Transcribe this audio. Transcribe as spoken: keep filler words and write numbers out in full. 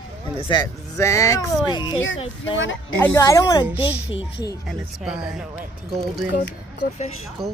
And it's at Zaxby's. Like, I know I don't want a big piece. And it's by Golden Gold, goldfish. Gold.